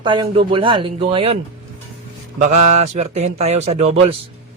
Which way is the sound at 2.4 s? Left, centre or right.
Right.